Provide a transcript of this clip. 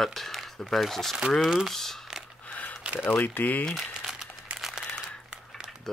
The bags of screws, the LED, the